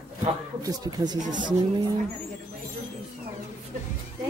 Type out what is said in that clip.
Just because he's a snowman.